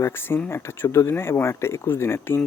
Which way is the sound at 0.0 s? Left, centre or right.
Left.